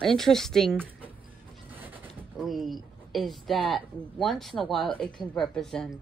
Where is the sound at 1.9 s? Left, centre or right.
Centre.